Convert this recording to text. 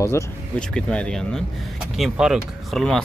Hozir o'chib ketmaydigandan. Keyin порог qirilmas.